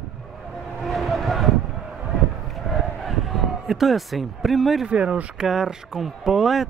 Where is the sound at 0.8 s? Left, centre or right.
Centre.